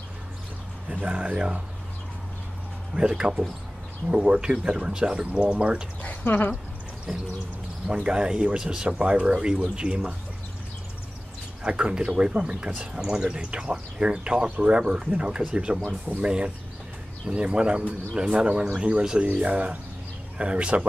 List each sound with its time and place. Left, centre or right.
0.8 s speech: right
2.9 s speech: centre
6.2 s speech: left
7.1 s a sound: centre
7.9 s speech: centre
11.6 s speech: centre